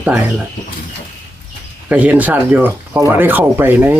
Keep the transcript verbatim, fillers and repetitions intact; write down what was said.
ตายละ ก็เห็นสัตว์อยู่ เพราะว่าได้เข้าไปใน